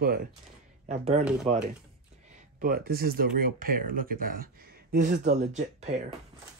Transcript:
But I barely bought it. But this is the real pair. Look at that. This is the legit pair.